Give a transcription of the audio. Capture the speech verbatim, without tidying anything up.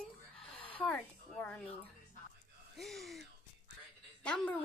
Heartwarming. Number